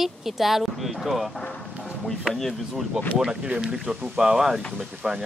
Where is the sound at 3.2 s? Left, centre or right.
Centre.